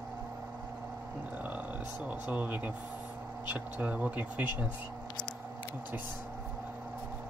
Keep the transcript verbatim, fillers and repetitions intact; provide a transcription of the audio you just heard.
Uh, so, so we can check the working efficiency of this.